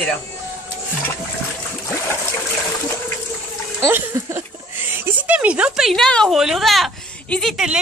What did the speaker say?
Hiciste mis dos peinados, boluda. Hiciste el de